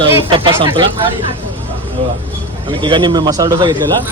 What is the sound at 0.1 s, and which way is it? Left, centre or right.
Speech, centre.